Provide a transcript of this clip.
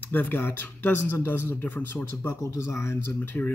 They've got dozens and dozens of different sorts of buckle designs and materials.